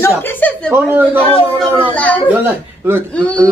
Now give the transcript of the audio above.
No, Keisha is the Oh, no, no, no, no, no, no. Look.